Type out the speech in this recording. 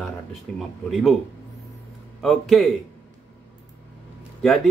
250.000. Oke. Jadi